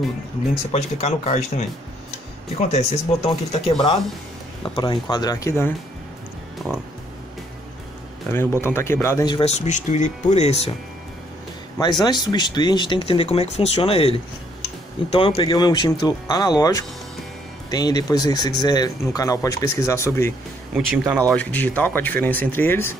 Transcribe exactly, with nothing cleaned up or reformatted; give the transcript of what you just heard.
Do link, você pode clicar no card também. O que acontece? Esse botão aqui está quebrado. Dá pra enquadrar aqui, dá, né? Ó. Tá vendo? O botão tá quebrado, a gente vai substituir por esse, ó. Mas antes de substituir, a gente tem que entender como é que funciona ele. Então eu peguei o meu multímetro analógico. Tem depois, se você quiser, no canal pode pesquisar sobre multímetro analógico e digital, qual a diferença entre eles.